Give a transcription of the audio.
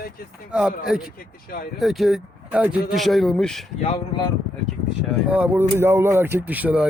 Abi, erkek dişi ayrı. Erkek dişi ayrılmış. Yavrular erkek dişi ayrı. Aa, burada da yavrular erkek dişleri ayrı.